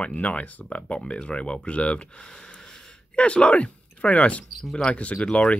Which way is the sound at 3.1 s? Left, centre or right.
Left.